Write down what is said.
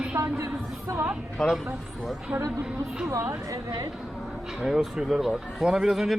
Hindistan cevizlisi var. Karadutlusu var. Karadutlusu var, evet. Meyve suyları var. Tuana biraz önce